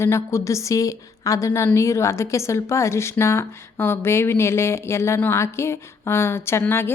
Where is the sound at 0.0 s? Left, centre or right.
Left.